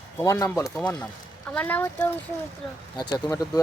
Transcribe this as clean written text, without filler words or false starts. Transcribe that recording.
তোমার নাম বলো, তোমার নাম? আমার নাম হচ্ছে অংশু মিত্র। আচ্ছা, তুমি একটু দু।